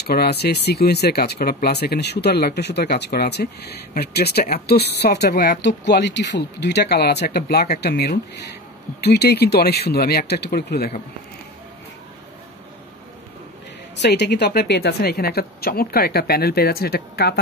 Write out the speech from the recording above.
করা আছে, সিকোয়েন্সের কাজ করা, প্লাস এখানে সুতার লাগটা সুতার কাজ করা আছে। মানে ড্রেসটা এত সফট এবং এত কোয়ালিটিফুল। দুইটা কালার আছে, একটা ব্ল্যাক একটা মেরুন, দুইটাই কিন্তু অনেক সুন্দর। আমি একটা একটা করে খুলে দেখাবো। সো এটা কিন্তু আপনারা পেয়ে যাচ্ছেন, এখানে একটা চমৎকার একটা প্যানেল পেয়ে যাচ্ছেন, এটা কাতান।